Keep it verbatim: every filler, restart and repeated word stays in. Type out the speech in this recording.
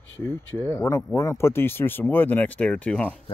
Shoot, yeah. We're gonna, we're gonna put these through some wood the next day or two, huh?